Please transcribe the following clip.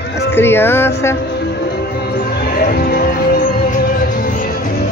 As crianças.